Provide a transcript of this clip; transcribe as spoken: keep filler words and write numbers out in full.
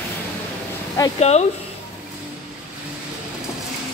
Hey Koos.